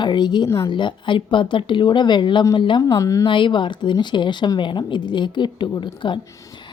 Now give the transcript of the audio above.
കഴുകി നല്ല അരിപ്പാത്തട്ടിലൂടെ വെള്ളമെല്ലാം നന്നായി വാർത്തതിന് ശേഷം വേണം ഇതിലേക്ക് ഇട്ട് കൊടുക്കാൻ.